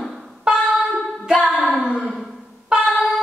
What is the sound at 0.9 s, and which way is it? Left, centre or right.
Music, centre.